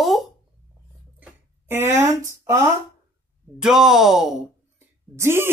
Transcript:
And a doll. D.